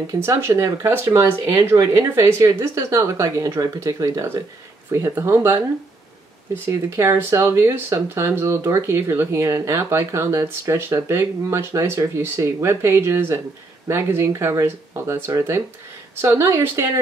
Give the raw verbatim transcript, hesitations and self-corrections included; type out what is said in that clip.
Consumption. They have a customized Android interface here. This does not look like Android particularly, does it? If we hit the home button, you see the carousel view, sometimes a little dorky if you're looking at an app icon that's stretched up big. Much nicer if you see web pages and magazine covers, all that sort of thing. So not your standard